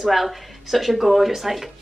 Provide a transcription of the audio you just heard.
Well. Such a gorgeous like